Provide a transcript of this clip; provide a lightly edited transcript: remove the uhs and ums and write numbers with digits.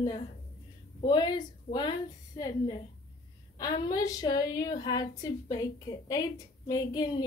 Boys 1 center. I'm gonna show you how to bake 8 Megan.